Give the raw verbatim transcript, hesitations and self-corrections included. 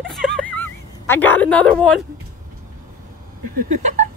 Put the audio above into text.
I got another one.